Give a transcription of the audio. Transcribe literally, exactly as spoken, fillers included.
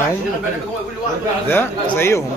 ده زيهم.